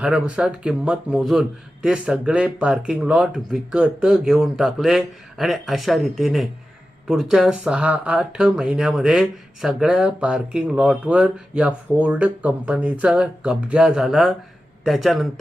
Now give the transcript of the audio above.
भरमसाठ किंमत मोजून ते सगळे पार्किंग लॉट विकत घेऊन टाकले. आणि अशा रीतीने पुढच्या 6-8 महिन्यामध्ये सगळ्या पार्किंग लॉटवर या फोर्ड कंपनीचा कब्जा झाला. त्याच्यानंतर.